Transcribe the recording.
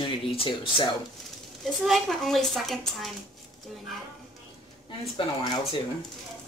Too, so. This is like my only second time doing it. And it's been a while too.